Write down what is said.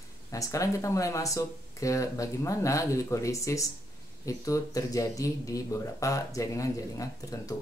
Nah, sekarang kita mulai masuk ke bagaimana glikolisis itu terjadi di beberapa jaringan-jaringan tertentu.